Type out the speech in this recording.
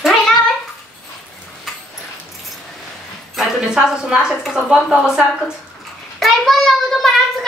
नाही लावाय. नाही, तुम्ही सासू सून अशाच कसं बोलता हो सारखंच. काय बोलला हो तुम्हाला? आमचं.